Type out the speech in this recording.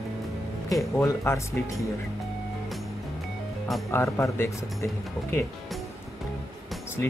Okay, all are slit here. आप R पार देख सकते हैं। Okay, slit.